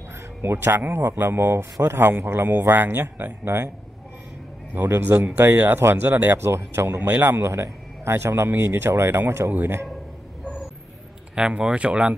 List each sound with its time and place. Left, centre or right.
0.4 s a man's voice: right
4.7 s a man's voice: right
6.0 s a man's voice: right
6.3 s speech: right
7.0 s a man's voice: right
7.2 s speech: right
9.5 s a man's voice: right
11.3 s speech: centre